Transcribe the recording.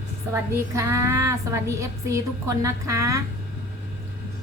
สวัสดีค่ะ สวัสดี FC ทุกคนนะคะ